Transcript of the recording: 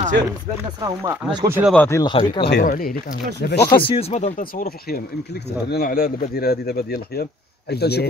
بالنسبة للناس راه هما الناس كلشي دابا عاطين الخيام. عليه اللي كنهضروا دابا. واخا السي يوسف مادام تنصوروا في الخيام، يمكن لك تهضر لنا على هذه البادرة هذه دابا ديال الخيام حيت تنشوفوا.